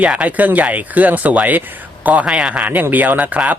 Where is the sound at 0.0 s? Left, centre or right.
Centre.